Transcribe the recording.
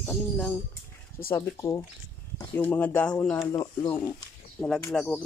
Tanim lang. So sabi ko, yung mga dahon na nalaglag, wag.